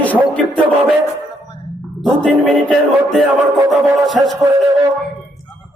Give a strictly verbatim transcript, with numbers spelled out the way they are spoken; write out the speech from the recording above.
সংক্ষিপ্তভাবে দু তিন মিনিটের মধ্যে আমার কথা বলা শেষ করে দেব।